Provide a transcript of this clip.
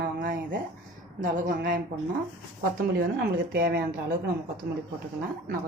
வெங்காயம் இது இந்த அளவுக்கு வெங்காயம் போடணும். கொத்தமல்லி வந்து நம்மளுக்கு தேவையான அளவுக்கு நம்ம கொத்தமல்லி போட்டுக்கலாம். நான்.